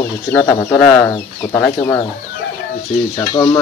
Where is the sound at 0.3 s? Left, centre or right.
Centre.